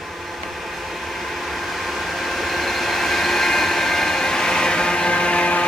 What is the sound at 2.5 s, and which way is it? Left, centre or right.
Vehicle, centre.